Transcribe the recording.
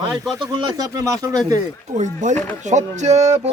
ভাই, কতক্ষণ লাগছে আপনার মাছ উঠাইতে? ওই ভাই সবচেয়ে।